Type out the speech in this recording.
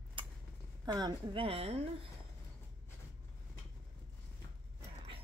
Then,